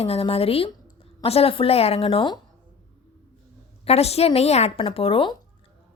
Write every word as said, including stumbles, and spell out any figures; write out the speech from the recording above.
அந்த மாதிரி மசாலா ஃபுல்லாக இறங்கணும். கடைசியாக நெய் ஆட் பண்ண போகிறோம்.